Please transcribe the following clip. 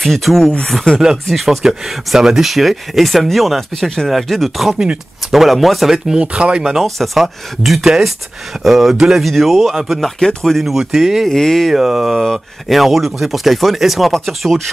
Et tout. Là aussi, je pense que ça va déchirer. Et samedi, on a un spécial Channel HD de 30 minutes. Donc voilà, moi, ça va être mon travail maintenant. Ça sera du test, de la vidéo, un peu de market, trouver des nouveautés et un rôle de conseil pour Skyphone. Est-ce qu'on va partir sur autre chose?